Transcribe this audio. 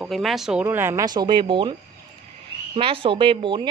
Có cái mã số đó là mã số B4. Mã số B4 nhé.